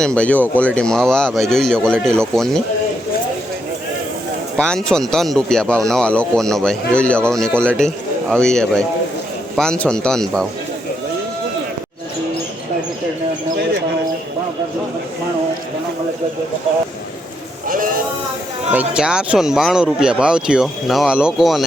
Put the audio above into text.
ભાઈ, જુઓ ક્વોલિટીમાં આવા ભાઈ, જોઈ લો ક્વોલિટી લોકવનની. 503 રૂપિયા ભાવ નવા લોકવનનો ભાઈ. જોઈ લો ઘઉંની ક્વોલિટી આવી છે ભાઈ, 503 ભાવ. ભાઈ, 492 રૂપિયા ભાવ થયો નવા લોકવન.